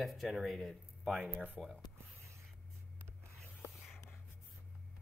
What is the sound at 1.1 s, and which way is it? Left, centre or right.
Speech, right.